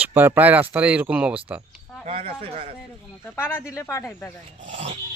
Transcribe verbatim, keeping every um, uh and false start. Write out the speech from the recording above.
প্রায়- প্রায় রাস্তার এরকম অবস্থা। এরকম আছে। পাড়া দিলে পা ঢাইবা যায়।